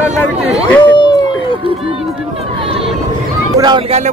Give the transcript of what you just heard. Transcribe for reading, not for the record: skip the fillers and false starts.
ଲାଗୁଛି। ପୁରା ଅଲଗା।